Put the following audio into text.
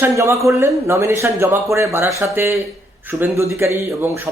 জমা করলেন। নমিনেশন জমা করে বারাসাতে শুভেন্দু অধিকারী এবং